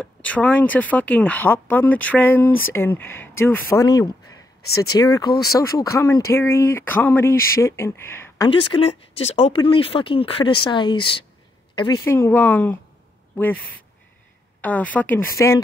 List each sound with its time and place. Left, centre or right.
0.0 s speech: centre
4.2 s a sound: left
4.9 s a woman's voice: centre
12.0 s speech: centre
14.6 s speech: centre